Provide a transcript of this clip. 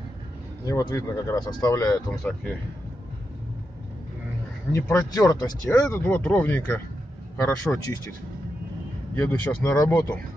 И вот видно, как раз оставляет он всякие непротертости. А этот вот ровненько хорошо чистит. Еду сейчас на работу.